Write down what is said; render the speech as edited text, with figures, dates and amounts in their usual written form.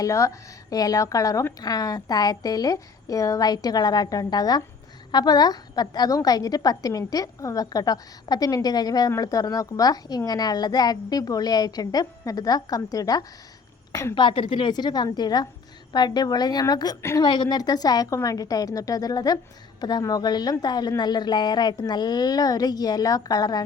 Yellow കളറും Thazhathel white കളറായിട്ട് ഉണ്ടാകുക. അപ്പോൾ അതാ അതും കഴിഞ്ഞിട്ട് 10 മിനിറ്റ് വെക്കട്ടോ. 10 മിനിറ്റ് കഴിഞ്ഞപ്പോൾ നമ്മൾ തുറന്ന് നോക്കുമ്പോൾ ഇങ്ങനെയുള്ളത് അടിപൊളിയായിട്ടുണ്ട്. എന്നിട്ട് ഇതാ കമത്തിയിടുക, പാത്രത്തിൽ വെച്ചിട്ട് കമത്തിയിടുക. അപ്പോൾ അടിപൊളി നമ്മൾക്ക് വൈകുന്നേരത്തെ ചായക്കും വേണ്ടിയിട്ടായിരുന്നു കേട്ടോ അതുള്ളത്. അപ്പോൾ ഇതാ മുകളിലും താഴെയും നല്ലൊരു ലെയറായിട്ട് നല്ലൊരു യെല്ലോ കളറാണ്.